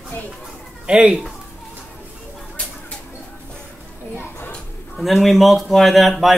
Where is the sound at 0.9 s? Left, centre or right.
Centre.